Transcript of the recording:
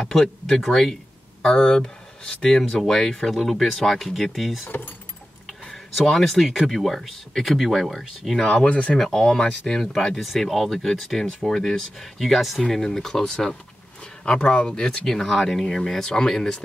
I put the great herb stems away for a little bit so I could get these. So honestly, it could be worse. It could be way worse. You know, I wasn't saving all my stems, but I did save all the good stems for this. You guys seen it in the close-up. It's getting hot in here, man. So I'm gonna end this thing.